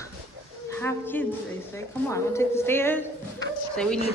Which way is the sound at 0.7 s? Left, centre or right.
Centre.